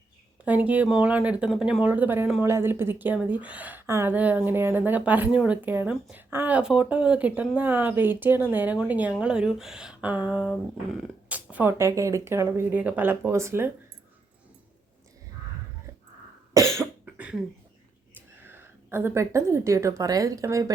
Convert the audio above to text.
എനിക്ക് മോളാണ് എടുത്തത്. അപ്പം ഞാൻ മോളോട് പറയണം, മോളെ അതിൽ പിതിക്കിയാൽ മതി, അത് അങ്ങനെയാണ് എന്നൊക്കെ പറഞ്ഞു കൊടുക്കുകയാണ്. ആ ഫോട്ടോ കിട്ടുന്ന ആ വെയിറ്റ് ചെയ്യണ നേരം കൊണ്ട് ഞങ്ങളൊരു ഫോട്ടോയൊക്കെ എടുക്കുകയാണ്, വീഡിയോ ഒക്കെ പല പോസിൽ. അത് പെട്ടെന്ന് കിട്ടി കേട്ടോ, പറയാതിരിക്കാൻ വയ്യ.